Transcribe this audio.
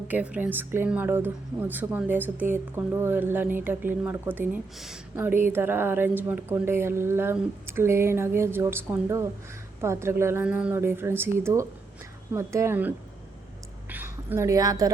Okay friends, clean ಮಾಡೋದು ವರ್ಷಕ್ಕೊಂದೇ ಸತಿ ಎತ್ಕೊಂಡು ಎಲ್ಲ ನೀಟಾಗಿ ಕ್ಲೀನ್ ಮಾಡ್ಕೋತೀನಿ. ನೋಡಿ, ಈ ಥರ ಅರೇಂಜ್ ಮಾಡಿಕೊಂಡು ಎಲ್ಲ ಕ್ಲೀನಾಗಿ ಜೋಡಿಸ್ಕೊಂಡು ಪಾತ್ರೆಗಳೆಲ್ಲನೂ. ನೋಡಿ ಫ್ರೆಂಡ್ಸ್, ಇದು ಮತ್ತು ನೋಡಿ ಆ ಥರ.